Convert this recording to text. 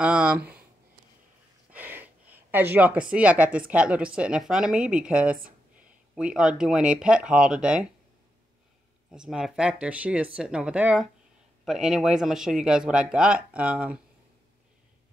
As y'all can see, I got this cat litter sitting in front of me because we are doing a pet haul today. As a matter of fact, there she is sitting over there. But anyways, I'm going to show you guys what I got.